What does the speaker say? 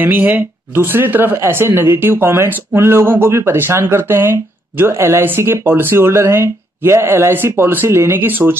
है। दूसरी तरफ ऐसे नेगेटिव कमेंट्स उन लोगों को भी परेशान करते हैं जो LIC के पॉलिसी होल्डर हैं या LIC policy लेने की सोच।